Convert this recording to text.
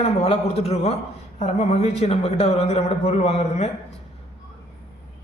நம்ம வலை கொடுத்துட்ருக்கோம். ரொம்ப மகிழ்ச்சி நம்மக்கிட்ட அவர் வந்து நம்மகிட்ட பொருள் வாங்குறதுமே.